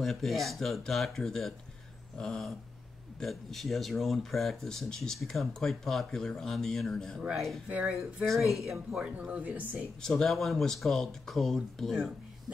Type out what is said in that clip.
Plant-based doctor that she has her own practice, and she's become quite popular on the internet. Right, very, very important movie to see. So that one was called Code Blue.